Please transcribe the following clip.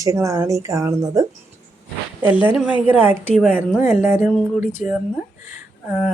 ദൃശ്യങ്ങളാണ് ഈ കാണുന്നത്. എല്ലാവരും ഭയങ്കര ആക്റ്റീവായിരുന്നു. എല്ലാവരും കൂടി ചേർന്ന്.